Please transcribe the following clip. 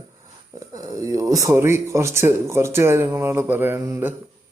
Sorry, കുറച്ച് കുറച്ച് കാര്യങ്ങളോട് പറയാനുണ്ട്.